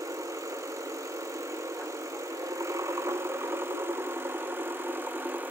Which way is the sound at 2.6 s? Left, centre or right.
Right.